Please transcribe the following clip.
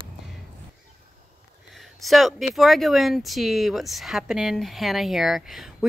So before I go into what's happening, Hannah here, we